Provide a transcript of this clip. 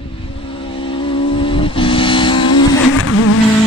(no speech)